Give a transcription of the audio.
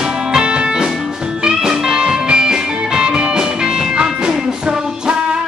I'm feeling so tired.